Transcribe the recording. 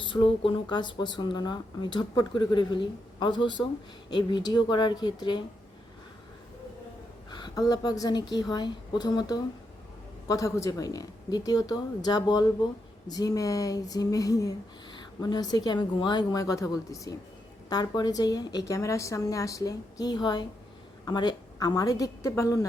Slow কোনো কাজ পছন্দ না, আমি ঝটপট করে করে ফেলি। অথচ এই ভিডিও করার ক্ষেত্রে আল্লাহ পাক জানে কি হয়। প্রথমত কথা খুঁজে পাই না, দ্বিতীয়ত যা বলবো ঝিমে ঝিমে মনে হচ্ছে কি আমি ঘুমায় ঘুমায় কথা বলতেছি। তারপরে যাইয়ে এই ক্যামেরার সামনে আসলে কি হয়, আমারে দেখতে ভালো না।